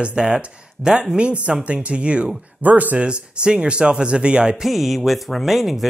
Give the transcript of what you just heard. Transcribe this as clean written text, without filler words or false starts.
That means something to you versus seeing yourself as a VIP with remaining